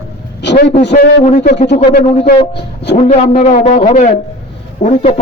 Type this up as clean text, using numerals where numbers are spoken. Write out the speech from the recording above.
সেই বিষয়ে উনি তো কিছু করবেন, উনি তো শুনলে আপনারা অবাক হবেন, উনি তো।